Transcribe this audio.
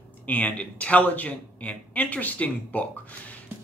And intelligent and interesting book.